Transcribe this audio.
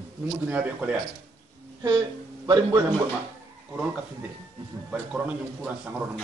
Ɲiŋ mu duniyaa bee koleyaa. He, bari mbo, kuraŋo ka finti le. Bari koroŋ na ɲiŋ kuraŋ saŋaroo ŋa